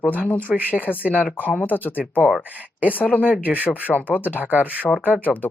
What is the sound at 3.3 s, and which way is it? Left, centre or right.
Speech, right.